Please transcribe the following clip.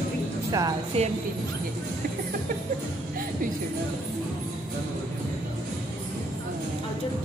Sa same pinch.